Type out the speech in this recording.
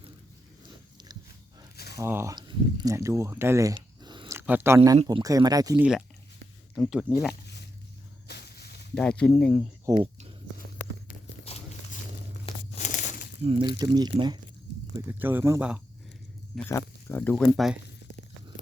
พอเนี่ยดูได้เลย พอตอนนั้นผมเคยมาได้ที่นี่แหละ ตรงจุดนี้แหละ ได้ชิ้นหนึ่งผูก ไม่รู้จะมีอีกไหมเผื่อจะเจอมั้งเปล่า นะครับ ก็ดูกันไป